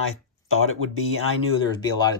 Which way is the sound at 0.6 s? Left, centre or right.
Left.